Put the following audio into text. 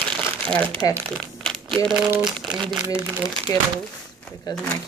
I got a pack of Skittles, individual Skittles, because my